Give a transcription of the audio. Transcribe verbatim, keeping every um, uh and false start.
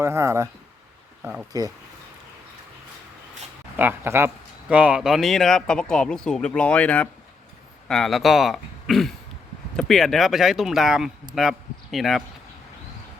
ร้อยห้านะ อ่าโอเค อ่ะนะครับ ก็ตอนนี้นะครับก็ประกอบลูกสูบเรียบร้อยนะครับ อ่าแล้วก็ จะเปลี่ยนนะครับไปใช้ตุ้มดามนะครับ นี่นะครับ